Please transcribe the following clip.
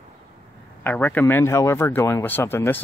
I recommend, however, going with something this